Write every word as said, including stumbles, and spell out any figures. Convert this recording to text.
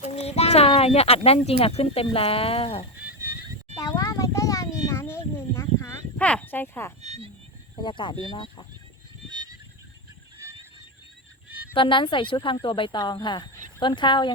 ตรงนี้ได้ ใช่เนี่ยอัดแน่นจริงอ่ะขึ้นเต็มแล้ว แต่ว่ามันก็ยังมีน้ำนิดนึงนะคะ ค่ะ ใช่ค่ะอืมบรรยากาศดีมากค่ะ ตอนนั้นใส่ชุดพรางตัวใบตองค่ะ ต้นข้าวยัง